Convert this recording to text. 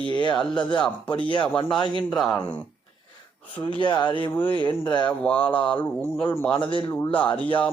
அல்லது அப்படியே அவன் ஆகின்றான். சுய அறிவு என்ற வாளால் உங்கள் மனதில் உள்ள.